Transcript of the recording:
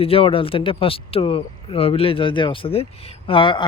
విజయవాడ వెళ్తుంటే first village అదే వస్తుంది.